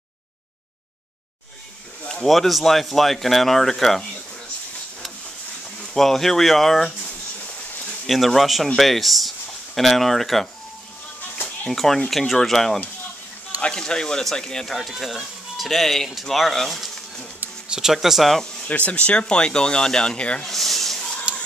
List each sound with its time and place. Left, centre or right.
2.2 s speech: centre
5.9 s speech: centre
8.1 s speech: centre
11.7 s speech: centre
13.6 s speech: centre
17.6 s speech: centre
18.3 s speech: centre
18.9 s speech: left
20.4 s a sound: centre